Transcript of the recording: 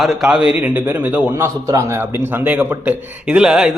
காவேரி ரெண்டு பேரும் ஏதோ ஒன்றா சுற்றுறாங்க அப்படின்னு சந்தேகப்பட்டு இதில்.